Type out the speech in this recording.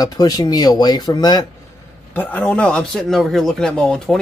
Pushing me away from that. But I don't know. I'm sitting over here looking at my 120.